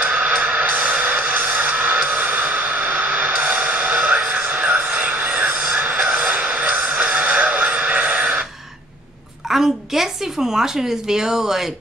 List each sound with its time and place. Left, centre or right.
0.0 s music: right
4.5 s a sound: right
5.9 s music: right
9.5 s a woman's voice: centre